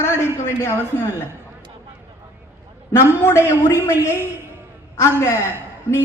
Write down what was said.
போராடி இருக்க வேண்டிய அவசியம் இல்லை. நம்முடைய உரிமையை அங்க.